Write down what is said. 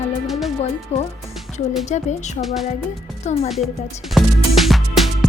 ভালো ভালো গল্প চলে যাবে সবার আগে তোমাদের কাছে।